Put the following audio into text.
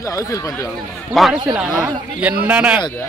அரசியல் பண்றாங்க. அரசியலா? என்னண்ணா?